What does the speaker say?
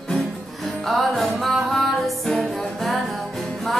All of my heart is in Havana. My